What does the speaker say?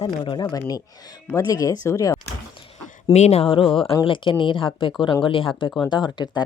ನೋಡೋಣ ಬನ್ನಿ. ಮೊದಲಿಗೆ ಸೂರ್ಯ ಮೀನಾ ಅವರು ಅಂಗಳಕ್ಕೆ ನೀರು ಹಾಕಬೇಕು, ರಂಗೋಲಿ ಹಾಕಬೇಕು ಅಂತ ಹೊರಟಿರ್ತಾರೆ.